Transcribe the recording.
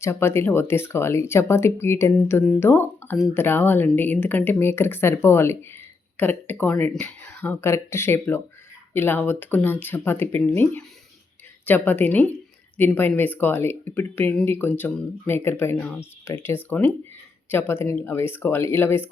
చపాతీలో ఒత్తేసుకోవాలి. చపాతీ పీట ఎంత ఉందో అంత రావాలండి, ఎందుకంటే మేకర్కి సరిపోవాలి. Correct quantity, correct షేప్లో ఇలా ఒత్తుకున్న చపాతీ పిండిని, చపాతీని దీనిపైన వేసుకోవాలి. ఇప్పుడు పిండి కొంచెం మేకర్ పైన స్ప్రెడ్ చేసుకొని చపాతీని ఇలా వేసుకోవాలి. ఇలా.